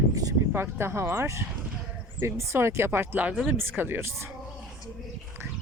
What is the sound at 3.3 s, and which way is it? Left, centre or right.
Speech, centre.